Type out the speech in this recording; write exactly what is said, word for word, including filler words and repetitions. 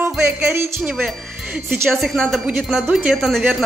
Коричневые. Сейчас их надо будет надуть, и это, наверное,